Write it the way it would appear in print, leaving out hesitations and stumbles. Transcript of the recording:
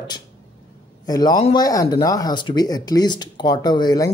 A long wire antenna has to be at least quarter wavelength.